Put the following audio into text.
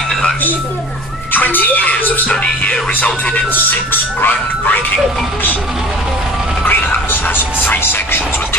Greenhouse. 20 years of study here resulted in 6 groundbreaking books. The greenhouse has 3 sections with